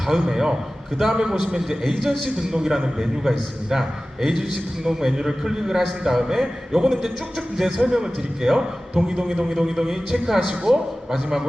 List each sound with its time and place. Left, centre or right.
0.1 s a man's voice: centre